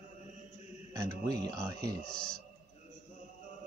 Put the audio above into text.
And we are his.